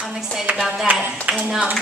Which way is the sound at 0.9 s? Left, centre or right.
Right.